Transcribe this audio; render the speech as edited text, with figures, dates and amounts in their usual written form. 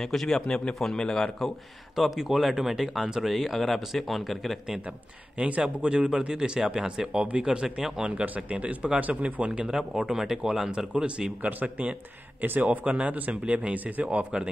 कुछ भी आपने अपने फ़ोन में लगा रखा हो तो आपकी call automatic answer हो जाएगी अगर आप इसे ऑन करके रखते हैं तब। यहीं से आपको जरूरत पड़ती है तो इसे आप यहाँ से ऑफ भी कर सकते हैं, ऑन कर सकते हैं। तो इस प्रकार से अपने फ़ोन के अंदर आप automatic call answer को रिसीव कर सकते हैं। इसे ऑफ करना है तो सिंपली आप यहीं से इसे ऑफ कर देंगे।